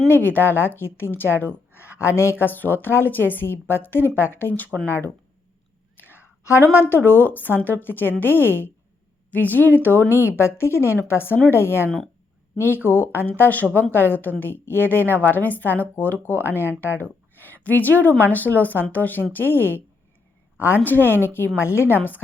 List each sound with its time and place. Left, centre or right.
0.1 s a woman's voice: left
2.4 s a woman's voice: left
6.0 s whispering: left
6.9 s a woman's voice: left
10.2 s a woman's voice: left